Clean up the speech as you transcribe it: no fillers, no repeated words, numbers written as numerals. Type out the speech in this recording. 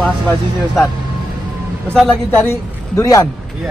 Mas, sebelah sini Ustaz. Ustaz lagi cari durian? Iya.